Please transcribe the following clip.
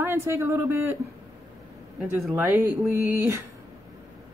And take a little bit and just lightly.